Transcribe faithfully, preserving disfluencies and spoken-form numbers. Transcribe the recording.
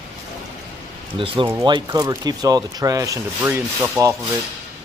And this little white cover keeps all the trash and debris and stuff off of it.